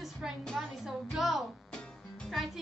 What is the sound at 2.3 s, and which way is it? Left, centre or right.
Speech, centre.